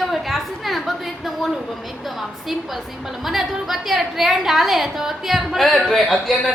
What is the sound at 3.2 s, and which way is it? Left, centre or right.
A woman's voice, centre.